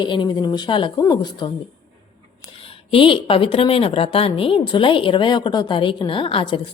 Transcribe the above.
8 నిమిషాలకు ముగుస్తోంది. ఈ పవిత్రమైన వ్రతాన్ని జూలై 21వ తారీఖున ఆచరిస్తారు.